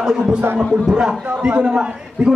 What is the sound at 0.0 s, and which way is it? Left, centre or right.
A man's voice, centre.